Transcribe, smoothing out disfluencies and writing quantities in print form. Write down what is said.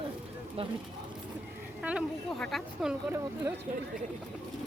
তাহলে বুকু হঠাৎ ফোন করে বললো।